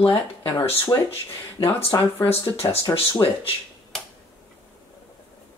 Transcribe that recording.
And our switch. Now it's time for us to test our switch.